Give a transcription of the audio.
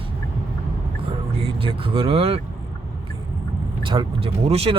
우리 이제 그거를 잘 이제 모르시는.